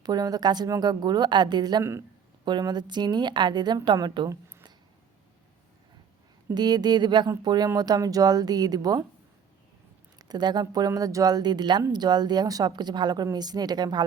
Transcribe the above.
পরিমাণ মতো কাঁচা লঙ্কা গুঁড়ো, আর দিয়ে দিলাম পরিমাণ মতো চিনি, আর দিয়ে দিলাম টমেটো। দিয়ে দিয়ে দেবো এখন পরিমাণ মতো আমি জল দিয়ে দিব। তো দেখো আমি পরিমাণ মতো জল দিয়ে দিলাম। জল দিয়ে এখন সব কিছু ভালো করে মিশিয়ে নিয়ে এটাকে আমি ভালো।